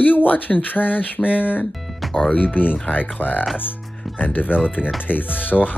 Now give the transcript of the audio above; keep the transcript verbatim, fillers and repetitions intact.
You watching Trash Man? Or are you being high class and developing a taste so high?